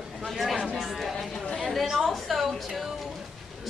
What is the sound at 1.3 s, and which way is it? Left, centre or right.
Chatter, centre.